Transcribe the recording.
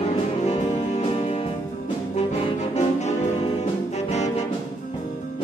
(no speech)